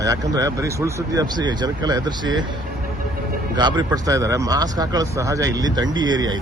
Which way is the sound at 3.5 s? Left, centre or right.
Centre.